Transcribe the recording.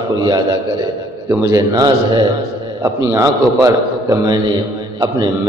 शुक्रिया अदा करे कि मुझे नाज है अपनी आंखों पर कि मैंने अपने।